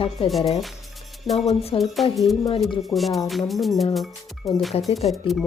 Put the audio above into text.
ಆಗ್ತಾ ಇದ್ದಾರೆ. ನಾವು ಒಂದು ಸ್ವಲ್ಪ ಹೇಮಾರಿದ್ರು ಕೂಡ ನಮ್ಮನ್ನು ಒಂದು ಕತೆ ಕಟ್ಟಿ.